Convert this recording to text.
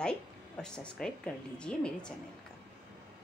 Like और subscribe कर लीजिए मेरे चैनल का।